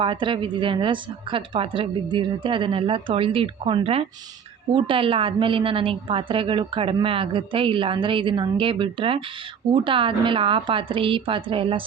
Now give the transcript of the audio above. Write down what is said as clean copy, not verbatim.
ಪಾತ್ರೆ ಬಿದ್ದಿದೆ ಅಂದರೆ ಸಖತ್ ಪಾತ್ರೆ ಬಿದ್ದಿರುತ್ತೆ. ಅದನ್ನೆಲ್ಲ ತೊಳೆದಿಟ್ಕೊಂಡ್ರೆ ಊಟ ಎಲ್ಲ ಆದಮೇಲಿಂದ ನನಗೆ ಪಾತ್ರೆಗಳು ಕಡಿಮೆ ಆಗುತ್ತೆ. ಇಲ್ಲಾಂದರೆ ಇದನ್ನು ಹಂಗೆ ಬಿಟ್ಟರೆ ಊಟ ಆದಮೇಲೆ ಆ ಪಾತ್ರೆ ಈ ಪಾತ್ರೆ ಎಲ್ಲ.